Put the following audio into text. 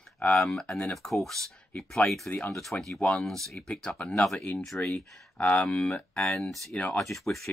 And then, of course, he played for the under-21s. He picked up another injury. And, you know, I just wish